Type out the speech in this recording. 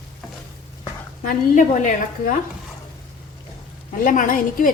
നല്ലപോലെ ഇളക്കുക. നല്ല മണം എനിക്ക്.